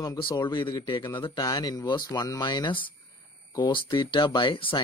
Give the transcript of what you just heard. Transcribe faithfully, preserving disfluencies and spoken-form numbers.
നമുക്ക് സോൾവ് ചെയ്ത് കിട്ടിയേക്കുന്നത് tan inverse one minus cos theta by sine.